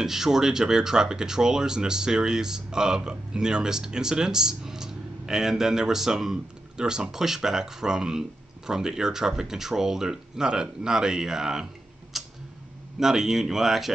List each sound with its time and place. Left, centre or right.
0.0 s speech: centre
12.1 s tick-tock: centre
13.0 s speech: centre